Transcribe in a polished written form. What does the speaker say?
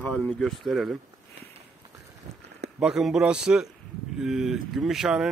Halini gösterelim. Bakın burası Gümüşhane'nin.